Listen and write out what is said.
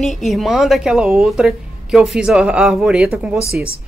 Irmã daquela outra que eu fiz a arvoreta com vocês.